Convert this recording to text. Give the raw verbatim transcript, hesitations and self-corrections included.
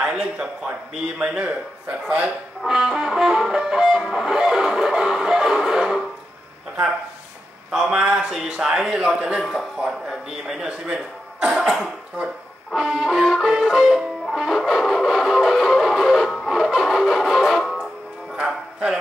ายเล่นกับคอร์ด B minor flat five นะครับ ต่อมาสี่สายนี่เราจะเล่นกับคอร์ด D minor เซเว่น โทษ E F A C นะครับถ้าเรา